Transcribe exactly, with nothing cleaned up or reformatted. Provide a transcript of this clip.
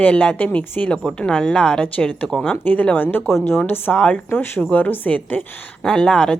இது எல்லாத்தையும் மிக்சியில் போட்டு நல்லா அரைச்சி எடுத்துக்கோங்க. இதில் வந்து கொஞ்சோண்டு சால்ட்டும் சுகரும் சேர்த்து நல்லா அரைச்சி.